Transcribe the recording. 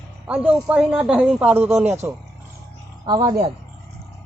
અને જો ઉપર ના ઢહીને પાડું તો નેચો આવા દે.